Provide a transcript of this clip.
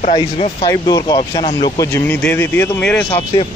Price में 5 door का option हम लोग को जिमनी दे देती है। तो मेरे हिसाब से।